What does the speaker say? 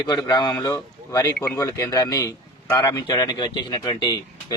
గ్రామంలో వరి కొనుగోలు కేంద్రాన్ని ప్రారంభించడానికి వచ్చేసినటువంటి.